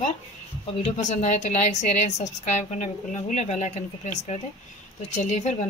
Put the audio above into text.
और वीडियो पसंद आए तो like, share and subscribe करना बिल्कुल ना भूलें, बेल आइकन को प्रेस कर दें। तो चलिए फिर।